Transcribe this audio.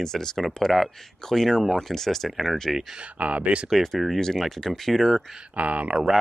That it's going to put out cleaner, more consistent energy. Basically, if you're using like a computer, a